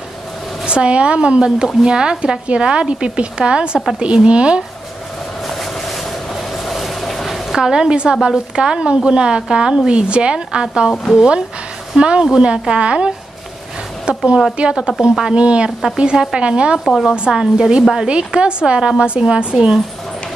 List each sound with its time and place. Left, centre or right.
0.7 s a woman's voice: right
5.5 s vehicle: centre
7.5 s a woman's voice: centre
17.3 s a woman's voice: centre
19.5 s a woman's voice: centre